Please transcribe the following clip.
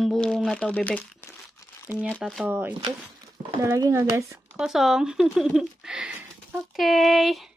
Bumbu nggak tahu bebek penyet atau itu. Ada lagi nggak guys? Kosong. Oke.